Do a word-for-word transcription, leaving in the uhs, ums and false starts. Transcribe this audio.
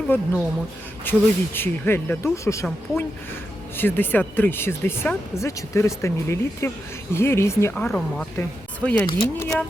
В одному чоловічий гель для душу, шампунь шістдесят три шістдесят за чотириста мілілітрів. Є різні аромати. Своя лінія.